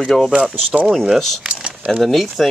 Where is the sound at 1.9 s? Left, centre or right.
Centre.